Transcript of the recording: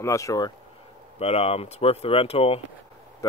I'm not sure, but it's worth the rental.